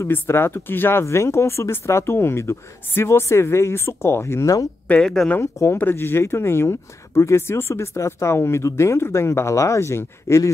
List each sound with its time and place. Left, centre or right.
0.1 s speech: left
1.0 s speech: left
5.0 s speech: centre
5.4 s speech: left
5.8 s speech: left